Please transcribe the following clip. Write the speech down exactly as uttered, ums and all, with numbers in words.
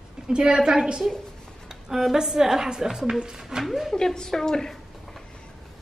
انت لا بتعملي شيء؟ آه بس الحس الاخطبوط. كيف الشعور؟